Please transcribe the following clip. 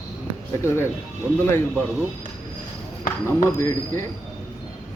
ಯಾಕಂದರೆ ಗೊಂದಲ ಇರಬಾರ್ದು. ನಮ್ಮ ಬೇಡಿಕೆ.